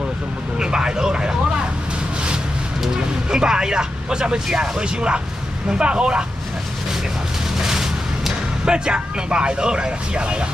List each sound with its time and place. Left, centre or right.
0.6 s vehicle: centre
3.3 s a man's voice: centre
7.5 s a sound: centre